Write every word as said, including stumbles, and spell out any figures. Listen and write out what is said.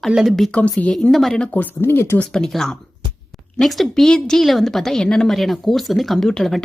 அல்லது BCom CA இந்த மாதிரியான கோர்ஸ் வந்து நீங்கள் சூஸ் பண்ணிக்கலாம். நெக்ஸ்ட் பிஜியில் வந்து பார்த்தா என்னென்ன மாதிரியான கோர்ஸ் வந்து கம்ப்யூட்டர்.